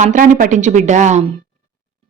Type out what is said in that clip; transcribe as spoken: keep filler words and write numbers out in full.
మంత్రాన్ని పఠించు బిడ్డా.